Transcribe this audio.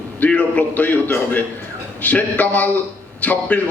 দৃঢ় প্রত্যয়ী হতে হবে। শেখ কামাল 26।